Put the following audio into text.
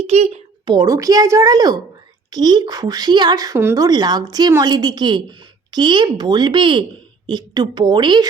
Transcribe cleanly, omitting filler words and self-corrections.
কি পরকীয়ায় জড়ালো? কি খুশি আর সুন্দর লাগছে মলিদিকে, কে বলবে একটু পরে।